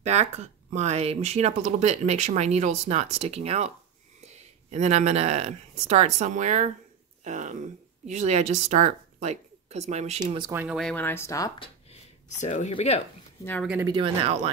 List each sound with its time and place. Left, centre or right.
0.0 s speech: right
10.2 s speech: centre
10.6 s speech: centre
11.9 s speech: left
13.7 s speech: centre